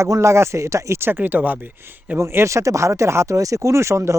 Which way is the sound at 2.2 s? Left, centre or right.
Right.